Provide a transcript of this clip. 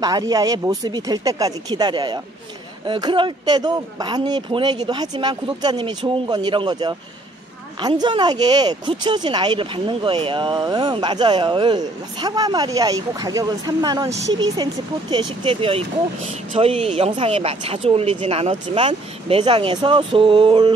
마리아의 모습이 될 때까지 기다려요. 그럴 때도 많이 보내기도 하지만 구독자님이 좋은 건 이런 거죠. 안전하게 굳혀진 아이를 받는 거예요. 응, 맞아요. 사과 마리아이고 가격은 3만원, 12cm 포트에 식재되어 있고 저희 영상에 자주 올리진 않았지만 매장에서 솔.